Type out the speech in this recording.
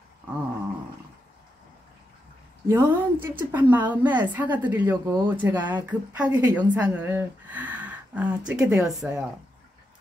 영 찝찝한 마음에 사과드리려고 제가 급하게 영상을 찍게 되었어요.